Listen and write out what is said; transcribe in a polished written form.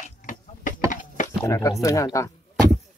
Cái này cắt xương nha ta.